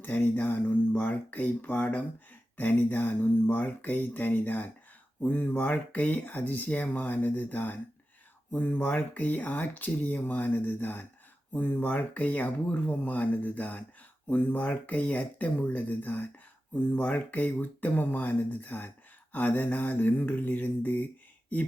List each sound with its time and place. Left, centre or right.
0.0 s speech: left